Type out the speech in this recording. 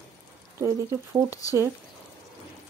তো এদিকে ফুটছে।